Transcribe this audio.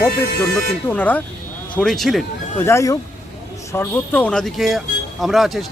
ক্ষোভের জন্য কিন্তু ওনারা সরেছিলেন। তো যাই হোক, সর্বত্র ওনাদিকে আমরা চেষ্টা।